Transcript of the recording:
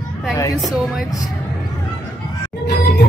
Thank you so much.